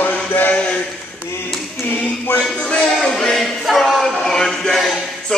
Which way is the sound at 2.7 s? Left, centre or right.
Centre.